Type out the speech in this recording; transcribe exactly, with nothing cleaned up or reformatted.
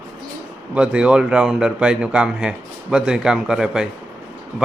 બધું ઓલરાઉન્ડર ભાઈનું કામ હે, બધું કામ કરે ભાઈ.